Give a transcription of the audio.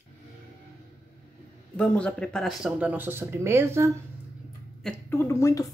Vamos à preparação da nossa sobremesa. É tudo muito